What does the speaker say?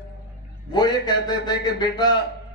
वो ये कहते थे कि बेटा,